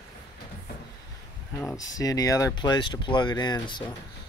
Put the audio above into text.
I don't see any other place to plug it in, so.